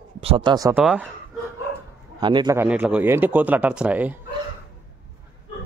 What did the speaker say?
సతవా అన్నిట్లకు ఏంటి కోతులు అట్టర్చున్నాయి.